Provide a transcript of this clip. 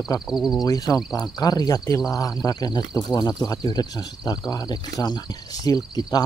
Joka kuuluu isompaan karjatilaan, rakennettu vuonna 1908 Silkki.